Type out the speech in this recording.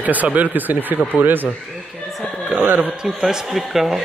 Quer saber o que significa pureza? Eu quero saber. Galera, eu vou tentar explicar.